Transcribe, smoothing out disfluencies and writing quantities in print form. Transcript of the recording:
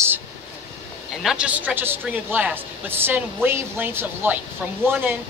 And not just stretch a string of glass, but send wavelengths of light from one end